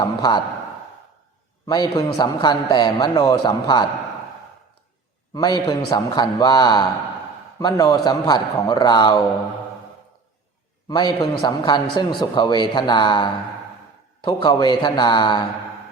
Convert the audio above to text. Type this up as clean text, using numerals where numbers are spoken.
สัมผัส ไม่พึงสำคัญแต่มโนสัมผัส ไม่พึงสำคัญว่า มโนสัมผัสของเรา ไม่พึงสำคัญซึ่งสุขเวทนา ทุกขเวทนา